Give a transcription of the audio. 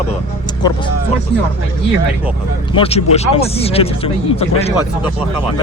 Было? Корпус. Восьмерка, Игорь. Плохо. Может, чуть больше, там А вот Игорь с четвертью. Ну, такой. стоит, Игорь. Отсюда плоховато.